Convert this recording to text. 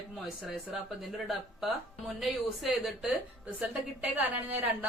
Moisturiser. അപ്പൊ ഇതിന്റെ ഒരു ഡപ്പ മുന്നേ യൂസ് ചെയ്തിട്ട് റിസൾട്ട് കിട്ടിയ കാരണമാണ് ഞാൻ.